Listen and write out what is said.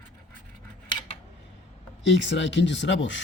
İlk sıra, ikinci sıra boş.